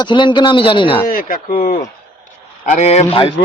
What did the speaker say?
ছিলেন কিনা আমি জানি না। কাকু, আরে ভাই।